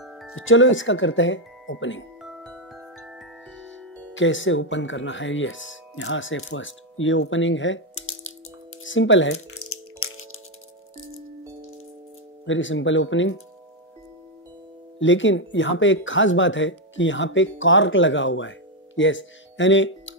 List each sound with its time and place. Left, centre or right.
0.0 s music: centre
0.3 s speech: left
2.2 s glockenspiel: centre
4.1 s speech: left
8.8 s music: left
12.4 s speech: left
15.0 s speech: left